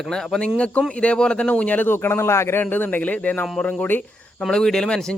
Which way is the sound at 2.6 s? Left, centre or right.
Left.